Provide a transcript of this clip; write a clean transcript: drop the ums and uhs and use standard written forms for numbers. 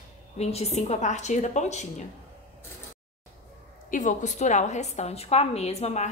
25 a partir da pontinha. E vou costurar o restante com a mesma margem.